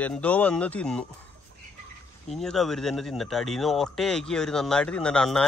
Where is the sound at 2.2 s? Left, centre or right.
Centre.